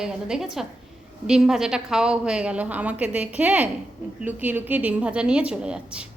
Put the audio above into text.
গেল, দেখেছো? ডিম ভাজাটা খাওয়াও হয়ে গেল। আমাকে দেখে লুকিয়ে লুকিয়ে ডিম ভাজা নিয়ে চলে যাচ্ছে।